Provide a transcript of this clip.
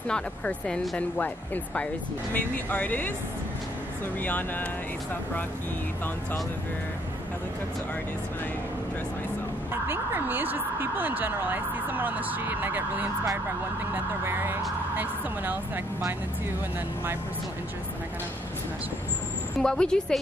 Not a person, then what inspires you? Mainly artists. So Rihanna, ASAP Rocky, Don Toliver. I look up to artists when I dress myself. I think for me it's just people in general. I see someone on the street and I get really inspired by one thing that they're wearing. And I see someone else and I combine the two, and then my personal interest, and I kind of just mesh it. What would you say